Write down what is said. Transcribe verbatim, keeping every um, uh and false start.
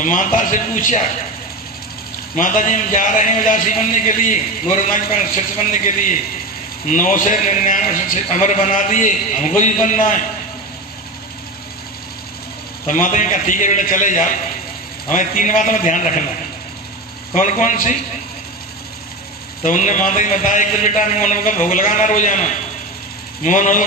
माता से पूछा, माता जी हम जा रहे हैं उदासी बनने के लिए, गोरखनाथ का शिष्य बनने के लिए, नौ से निन्यानवे से अमर बना दिए, हमको भी बनना है। तो माता ने कहा ठीक है बेटा चले जाओ, हमें तीन बातों का ध्यान रखना। कौन कौन सी? तो उनने माता जी बताया कि बेटा मोहन का भोग लगाना रोजाना, मोहन।